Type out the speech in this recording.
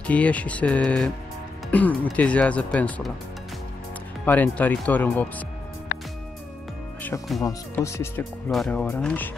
Hârtie și se utilizează pensula. Are întăritor în vopsea. Așa cum v-am spus, este culoare oranj.